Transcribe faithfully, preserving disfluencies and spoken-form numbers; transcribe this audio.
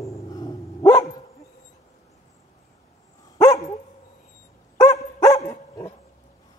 (no speech)